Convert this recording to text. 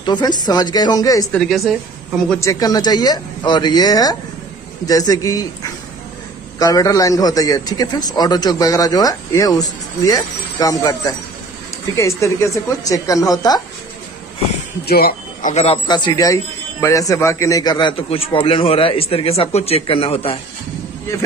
तो फ्रेंड्स समझ गए होंगे, इस तरीके से हमको चेक करना चाहिए। और ये है जैसे कि कार्बोरेटर लाइन का होता है, ठीक है फ्रेंड्स, ऑटो चोक वगैरह जो है ये उस लिए काम करता है, ठीक है। इस तरीके से कुछ चेक करना होता है। जो अगर आपका CDI बढ़िया से वर्क नहीं कर रहा है तो कुछ प्रॉब्लम हो रहा है, इस तरीके से आपको चेक करना होता है। ये।